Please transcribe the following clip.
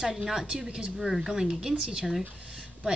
Decided not to because we're going against each other, but.